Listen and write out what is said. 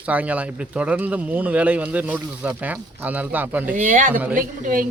சாயங்காலம் இப்படி தொடர்ந்து 3 வேளை வந்து நூடுல்ஸ் சாப்பிட்டேன். அதனால தான் அப்பண்டிக்ஸ். அந்த பிள்ளைக்கு மட்டும் வைங்க.